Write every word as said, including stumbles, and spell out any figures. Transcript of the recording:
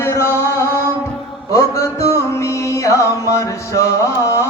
রব, ওগো তুমি আমার সব।